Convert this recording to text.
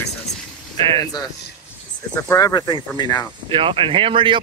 And it's a forever thing for me now. Yeah, and ham radio.